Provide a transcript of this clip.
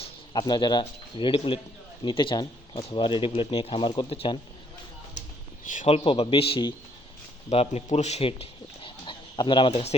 আপনারা যারা ready plate নিতে চান অথবা রেডি প্লেট নিয়ে খামার করতে চান, স্বল্প বা বেশি বা আপনি পুরো শেড আপনারা আমাদের কাছে।